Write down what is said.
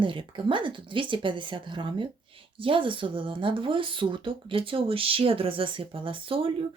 Рибки. В мене тут 250 грамів. Я засолила на двоє суток, для цього щедро засипала соллю.